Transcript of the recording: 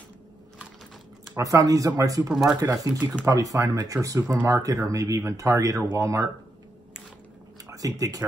I found these at my supermarket. I think you could probably find them at your supermarket or maybe even Target or Walmart. I think they carry.